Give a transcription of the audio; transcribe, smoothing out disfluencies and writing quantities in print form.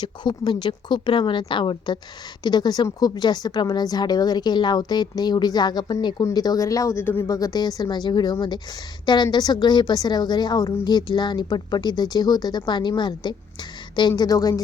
खूप म्हणजे खूप प्रमाणात आवडतात. तिथं कसं खूप जास्त प्रमाणात झाडे वगैरे काही लावता येत नाही, एवढी जागा पण नाही, कुंडीत वगैरे लावते, तुम्ही बघतही असेल माझ्या व्हिडिओमध्ये. त्यानंतर सगळं हे पसारा वगैरे आवरून घेतला आणि पटपट इथं जे होतं तर पाणी मारते. त्यांच्या दोघांची.